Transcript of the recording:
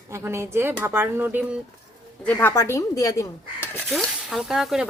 এখন এই যে ভাপানো ডিম, যে ভাপা ডিম দিয়ে দিম, একটু হালকা করে।